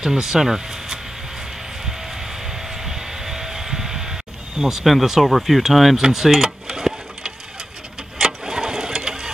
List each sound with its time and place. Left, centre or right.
0.0 s speech: centre
1.9 s music: centre
5.2 s speech: centre
8.2 s engine: centre